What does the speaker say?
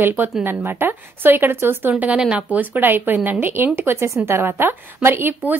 వెళ్ళిపోతుంది అనమాట. సో ఇక్కడ చూస్తుండగానే నా పూజ కూడా అయిపోయిందండి. ఇంటికి వచ్చేసిన తర్వాత మరి ఈ పూజ